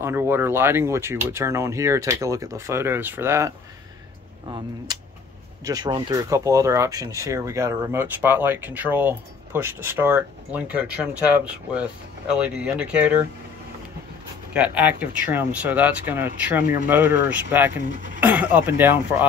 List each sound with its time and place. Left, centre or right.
0.0 s speech: centre
14.5 s speech: centre
17.8 s speech: right
18.2 s speech: centre